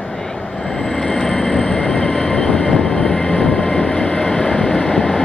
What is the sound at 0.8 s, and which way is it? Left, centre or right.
Train, centre.